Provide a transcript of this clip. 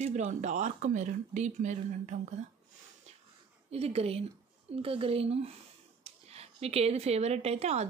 Brown, dark maroon, deep maroon అంటాం కదా. ఇది గ్రీన్. ఇంకా గ్రీను మీకు ఏది ఫేవరెట్ అయితే.